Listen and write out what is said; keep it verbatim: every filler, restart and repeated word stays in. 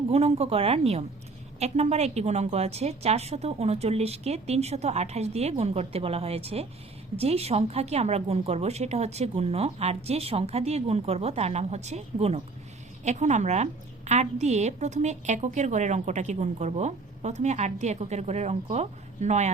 গুণ অঙ্ক করার নিয়ম। এক নম্বরে একটি গুণ অঙ্ক আছে, চারশত উনচল্লিশকে তিনশত আঠাশ দিয়ে গুণ করতে বলা হয়েছে। যেই সংখ্যাকে আমরা গুণ করব সেটা হচ্ছে গুণ্য, আর যে সংখ্যা দিয়ে গুণ করব তার নাম হচ্ছে গুণক। এখন আমরা আট দিয়ে প্রথমে এককের গড়ের অঙ্কটাকে গুণ করব। প্রথমে আট দিয়ে এককের গড়ের অঙ্ক নয়।